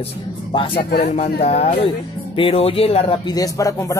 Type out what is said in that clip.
Pasa por el mandado. Pero oye, la rapidez para comprar.